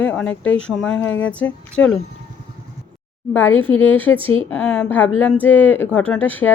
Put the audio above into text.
অনেকটাই সময় হয়ে গেছে, চলুন বাড়ি ফিরে এসেছি। ভাবলাম যে ঘটনাটা শেয়ার।